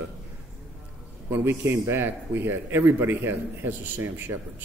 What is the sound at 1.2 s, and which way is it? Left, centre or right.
A man's voice, right.